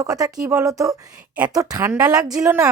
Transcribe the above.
কথা কি বলো তো, এত ঠান্ডা লাগছিল না।